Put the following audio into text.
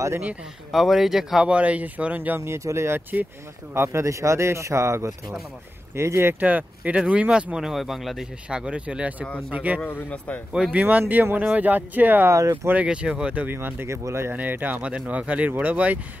নিয়ে আবার এই যে খাবার, এই যে সরঞ্জাম নিয়ে চলে যাচ্ছি, আপনাদের সাথে স্বাগত। এই যে একটা, এটা রুই মাছ মনে হয়, বাংলাদেশের সাগরে চলে আসছে। কোন দিকে ওই বিমান দিয়ে মনে হয় যাচ্ছে আর পড়ে গেছে হয়তো বিমান থেকে, বলা যায় না। এটা আমাদের নোয়াখালীর বড় ভাই।